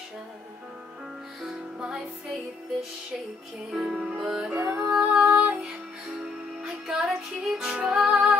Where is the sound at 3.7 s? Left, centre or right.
Centre.